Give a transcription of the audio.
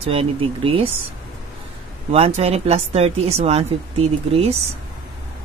Degrees. 120 plus 30 is 150 degrees.